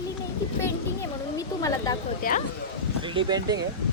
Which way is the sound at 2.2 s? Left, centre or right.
Left.